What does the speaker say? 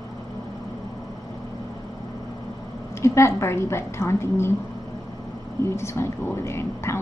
Is that birdie butt taunting you? You just want to go over there and pounce.